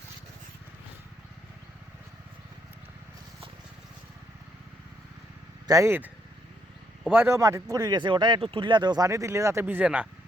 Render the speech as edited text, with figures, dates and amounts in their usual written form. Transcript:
জাহিদ, ওবায় তো মাটিত পড়ি গেছে, ওটা একটু তুলিয়া দেও, পানি দিলে যাতে ভিজে না।